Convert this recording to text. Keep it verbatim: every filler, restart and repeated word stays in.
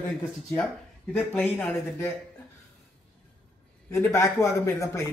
നിങ്ങൾക്ക് സ്റ്റിച്ച് ചെയ്യാം. ഇത് പ്ലെയിൻ ആണ്. ഇതിന്റെ ഇതിന്റെ ബാക്ക് ഭാഗം വരുന്ന പ്ലെയിൻ.